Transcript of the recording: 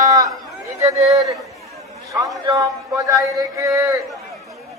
নিজেদের সংযম বজায় রেখে।